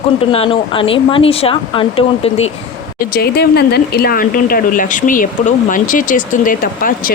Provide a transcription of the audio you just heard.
అనుకుంటున్నాను అని మనీషా అంటూ ఉంటుంది. జయదేవ్ నందన్ ఇలా అంటుంటాడు, లక్ష్మి ఎప్పుడు మంచి చేస్తుందే తప్ప.